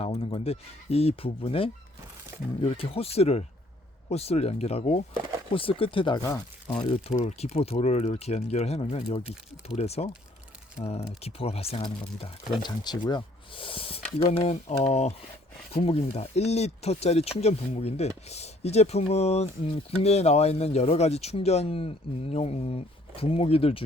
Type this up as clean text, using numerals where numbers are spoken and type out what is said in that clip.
나오는 건데, 이 부분에 이렇게 호스를 연결하고 호스 끝에다가 이 돌, 기포 돌을 이렇게 연결해 놓으면 여기 돌에서 기포가 발생하는 겁니다. 그런 장치고요. 이거는 분무기입니다. 1리터짜리 충전 분무기인데, 이 제품은 국내에 나와 있는 여러 가지 충전용 분무기들